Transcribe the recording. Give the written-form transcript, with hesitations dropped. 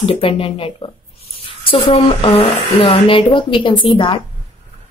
Dependent network. So from network we can see that.